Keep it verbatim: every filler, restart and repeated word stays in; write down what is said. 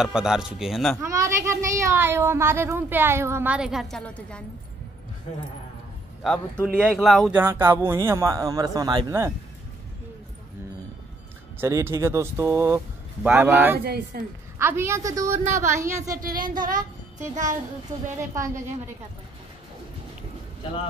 पधार चुके हैं ना। हमारे घर नहीं आए हो, हमारे रूम पे आए हो, हमारे घर चलो तो जानू। अब तू लिया इकला हूँ जहाँ काबू ही हम हमारे सोन आइब ना। हम्म, चलिए ठीक है दोस्तों, बाय बाय। अब यहाँ से दूर ना बा, यहाँ से ट्रेन धरा सीधा सवेरे पाँच बजे हमारे घर पर। चला।